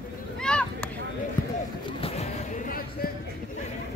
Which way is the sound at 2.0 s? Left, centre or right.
Left.